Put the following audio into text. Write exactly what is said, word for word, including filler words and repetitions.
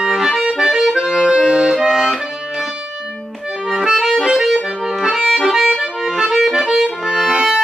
(no speech)